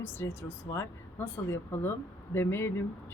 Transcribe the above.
Retrosu var. Nasıl yapalım demeyelim.